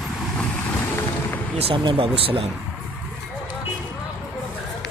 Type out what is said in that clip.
ये सामने बाबू सलाम।